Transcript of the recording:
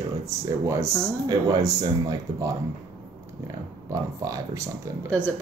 It was in like the bottom, you know, bottom five or something. But Does it